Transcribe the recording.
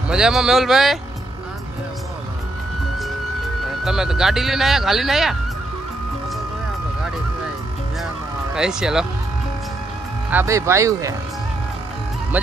મજામાં મેહુલભાઈ? તમે તો ગાડી લઈને આયા, ખાલીને આયા? ગાડી. કઈ છે લો, આ બે ભાઈઓ છે.